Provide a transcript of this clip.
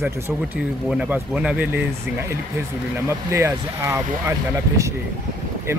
Isizathu sokuthi bona bazibona belezinga eliphezulu lama-players abo adlala phesheya.